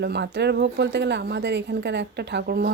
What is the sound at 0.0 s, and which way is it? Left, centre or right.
Speech, right.